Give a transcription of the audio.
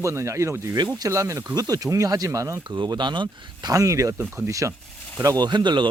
입었느냐 이런 거지. 외국 젤라면 그것도 중요하지만은 그거보다는 당일의 어떤 컨디션, 그리고 handler가.